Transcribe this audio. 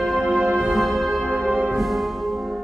(no speech)